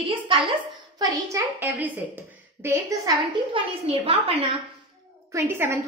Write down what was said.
Various colors for each and every sect. There the 17th one is Nirvapana, 27th